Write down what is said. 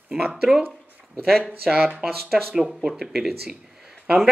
মাত্র বোধহয় 4-5টা শ্লোক পড়তে পেরেছি। আমরা।